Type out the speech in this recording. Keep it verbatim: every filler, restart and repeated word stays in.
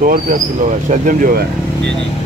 सौ रुपया किलो है शलजम जो है। जी जी।